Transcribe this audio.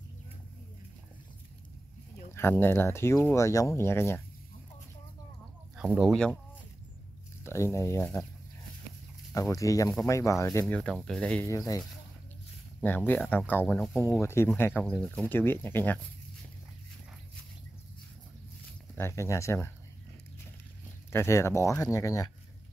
Hành này là thiếu giống gì nha cả nhà, không đủ giống. Tại này ở ngoài kia dâm có mấy bờ đem vô trồng từ đây đến đây. Này không biết cầu mình không có mua thêm hay không thì mình cũng chưa biết nha cả nhà. Đây cả nhà xem nè, cây thìa là bỏ hết nha cả nhà.